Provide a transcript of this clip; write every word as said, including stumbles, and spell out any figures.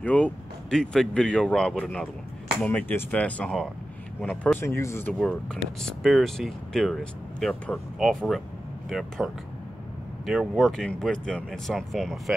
Yo, deepfake video Rob with another one. I'm gonna make this fast and hard. When a person uses the word conspiracy theorist, they're perk, off rip, they're perk. They're working with them in some form of fashion.